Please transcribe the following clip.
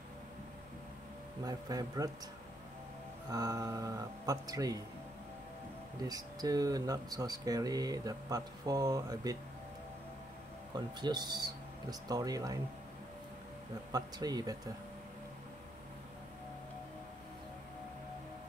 My favorite part 3. These two not so scary. The part 4 a bit confused the storyline. The part 3 better.